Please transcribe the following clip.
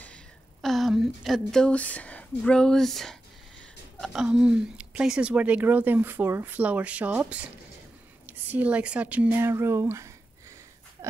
At those rose places where they grow them for flower shops, see like such narrow.